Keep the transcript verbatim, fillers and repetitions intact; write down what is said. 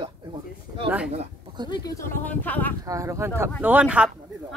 来，叫做罗汉塔啊！啊，罗汉塔，罗汉塔。